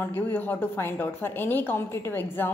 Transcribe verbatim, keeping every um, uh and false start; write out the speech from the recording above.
Give you how to find out for any competitive exam.